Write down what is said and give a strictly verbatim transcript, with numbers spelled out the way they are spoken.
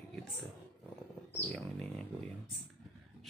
Gitu. Oh, goyang ininya, goyang.